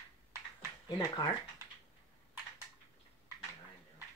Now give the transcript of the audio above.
In that car? Yeah, I know.